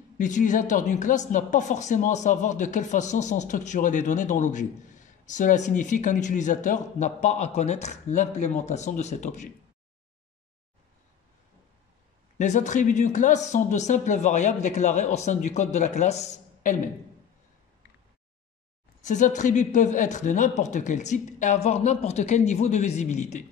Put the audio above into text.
L'utilisateur d'une classe n'a pas forcément à savoir de quelle façon sont structurées les données dans l'objet. Cela signifie qu'un utilisateur n'a pas à connaître l'implémentation de cet objet. Les attributs d'une classe sont de simples variables déclarées au sein du code de la classe elle-même. Ces attributs peuvent être de n'importe quel type et avoir n'importe quel niveau de visibilité.